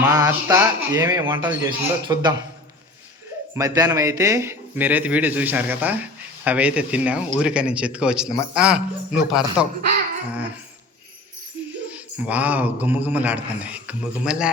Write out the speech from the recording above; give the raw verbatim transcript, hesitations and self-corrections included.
మా అత్త ఏమేమి వంటలు చేసిందో చూద్దాం. మధ్యాహ్నం అయితే మీరైతే వీడియో చూసినారు కదా, అవి అయితే తిన్నాం. ఊరికా నుంచి ఎత్తుకోవచ్చింది. నువ్వు పడతావు. వావ్, గుమ్మగుమ్మలాడుతున్నాయి, గుమ్మగుమ్మలా.